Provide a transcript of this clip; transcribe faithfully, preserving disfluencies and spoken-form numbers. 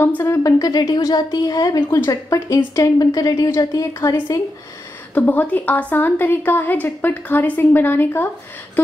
कम समय में बनकर रेडी हो जाती है, बिल्कुल झटपट इंस्टेंट बनकर रेडी हो जाती है खारी सिंग। तो बहुत ही आसान तरीका है झटपट खारी सिंग बनाने का। तो।